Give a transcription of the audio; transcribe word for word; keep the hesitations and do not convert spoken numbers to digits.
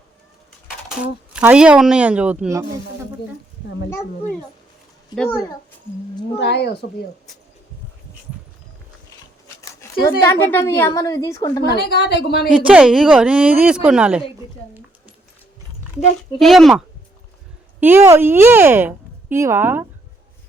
అయ్యే ఉన్నాయి అని చదువుతున్నా. డబ్బులు రాయో సుబ్బయ్య. వద్దంటే మీ అమ్మ నువ్వు తీసుకుంటున్నావు. ఇచ్చే, ఇగో నేను ఇది తీసుకున్నాలే. ఇయ్యమ్మా, ఇయో ఇయ్యే ఇవా.